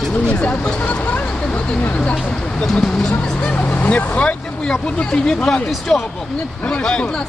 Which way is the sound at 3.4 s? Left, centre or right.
Left.